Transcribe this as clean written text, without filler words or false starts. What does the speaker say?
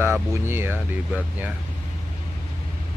Bunyi ya di beltnya.